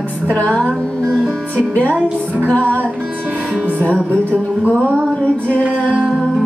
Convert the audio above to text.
Странно тебя искать в забытом городе.